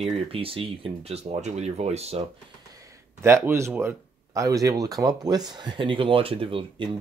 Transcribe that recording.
Near your PC, you can just launch it with your voice. So that was what I was able to come up with, and you can launch